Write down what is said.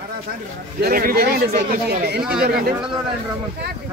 జరగండి, వెనక్కి జరగండి.